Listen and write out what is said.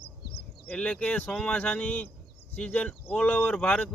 એટલે કે ચોમાસાની season all over Bharat.